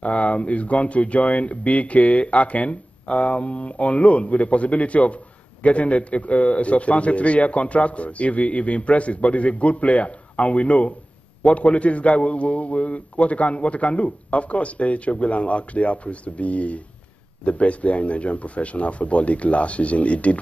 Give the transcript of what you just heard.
He's gone to join BK Aken on loan with the possibility of getting a substantial 3-year contract if he impresses. But he's a good player, and we know what quality this guy what he can do. Of course, Iroegbulam actually happens to be the best player in Nigerian Professional Football League last season. He did